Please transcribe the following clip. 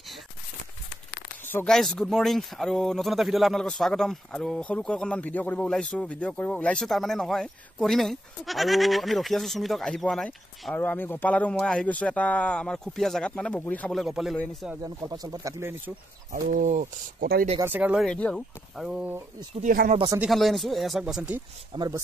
চ' guys, good morning আৰু নতুন এটা ভিডিঅ'লৈ আপোনালোকক স্বাগতম। আৰু সৰুকৈ অকণমান ভিডিঅ' কৰিব ওলাইছোঁ, তাৰমানে নহয়, কৰিমেই। আৰু আমি ৰখি আছোঁ, সুমিতক আহি পোৱা নাই। আৰু আমি গোপাল আৰু মই আহি গৈছোঁ এটা আমাৰ খুপীয়া জেগাত, মানে বগৰী খাবলৈ গোপালে লৈ আনিছে। আজি আমি কলপাত চলপাত কাটি লৈ আনিছোঁ আৰু কটাৰী ডেগাৰ চেগাৰ লৈ ৰেডি। আৰু স্কুটি এখন আমাৰ বাসন্তীখন লৈ আনিছোঁ। এয়া চাওক বাসন্তী, আমাৰ।